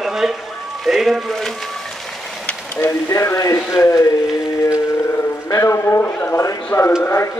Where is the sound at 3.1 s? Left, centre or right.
Left.